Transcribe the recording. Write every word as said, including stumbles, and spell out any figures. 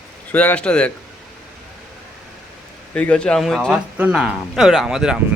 সোজা গাছটা দেখ, এই গাছে আম হয়েছে। আওয়াজ তো না। না, ওটা আমাদের আম না।